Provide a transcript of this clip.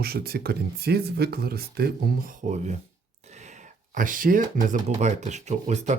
Що ці корінці звикли рости у мохові. А ще не забувайте, що ось так.